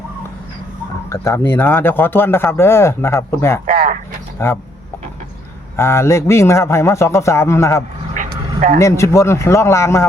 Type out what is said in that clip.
ก็ตามนี้เนาะเดี๋ยวขอทวนนะครับ เด้อนะครับ คุณแม่ จ้า ครับ เลขวิ่งนะครับให้มา2กับ3นะครับ จ้า เน้นชุดบนล่องลางนะครับ